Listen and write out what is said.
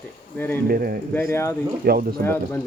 ಬೇರೆ ಏನು? ಬೇರೆ ಯಾವುದು? ಯಾವುದು ಸಹ. ಯಾವುದು ಬಂದಿಲ್ಲ.